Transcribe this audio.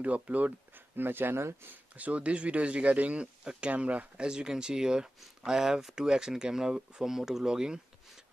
To upload in my channel. So this video is regarding a camera. As you can see here, I have two action camera for motovlogging.